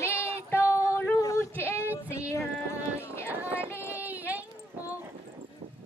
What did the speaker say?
Li tau lub tsev txias, yam li yeeb mus.